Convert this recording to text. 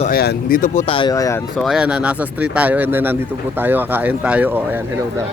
So ayan, dito po tayo, ayan. So ayan, nasa street tayo and then nandito po tayo, kakain tayo. Oh, ayan, hello daw.